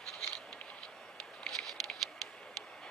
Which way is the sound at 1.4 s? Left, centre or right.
Centre.